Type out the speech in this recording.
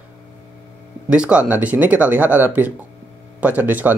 Diskon. Nah, di sini kita lihat ada voucher diskon.